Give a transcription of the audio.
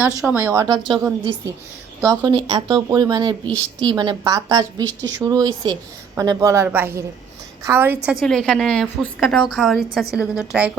সময় অর্ডার যখন দিছি তখনই এত পরিমাণে বৃষ্টি, মানে বাতাস বৃষ্টি শুরু হয়েছে, মানে বলার বাহিরে। খাওয়ার ইচ্ছা ছিল এখানে ফুচকাটাও খাওয়ার ইচ্ছা ছিল, কিন্তু ট্রাই।